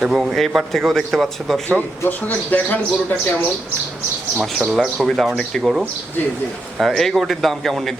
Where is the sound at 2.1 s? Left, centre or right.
Left.